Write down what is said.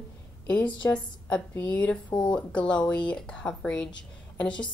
It is just a beautiful glowy coverage, and it's just